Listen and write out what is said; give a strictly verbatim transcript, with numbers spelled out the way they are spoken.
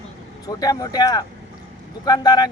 छोट्या मोठ्या दुकानदारांनी.